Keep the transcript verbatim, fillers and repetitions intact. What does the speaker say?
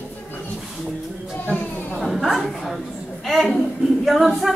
Aha. E, jel vam sad